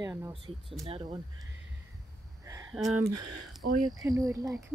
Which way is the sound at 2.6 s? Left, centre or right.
Centre.